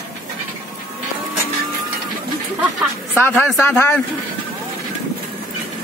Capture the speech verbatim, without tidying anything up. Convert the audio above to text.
沙滩，沙滩。